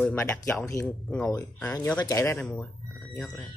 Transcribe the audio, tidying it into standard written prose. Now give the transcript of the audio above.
Mà đặt dọn thì ngồi nhớ cái chạy ra này mọi người, nhớ ra.